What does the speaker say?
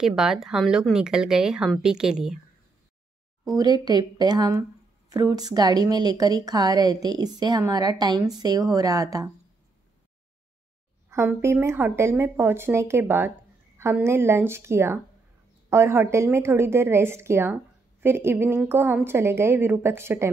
के बाद हम लोग निकल गए हम्पी के लिए। पूरे ट्रिप पे हम फ्रूट्स गाड़ी में लेकर ही खा रहे थे, इससे हमारा टाइम सेव हो रहा था। हम्पी में होटल में पहुंचने के बाद हमने लंच किया और होटल में थोड़ी देर रेस्ट किया। फिर इवनिंग को हम चले गए विरूपाक्ष टेम्पल।